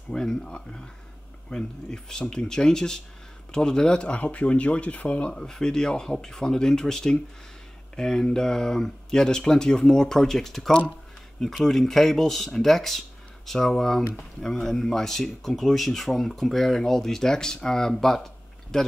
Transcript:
If something changes. But other than that, I hope you enjoyed it for video. I hope you found it interesting. And yeah, there's plenty of more projects to come, including cables and DACs. So and my conclusions from comparing all these DACs. But that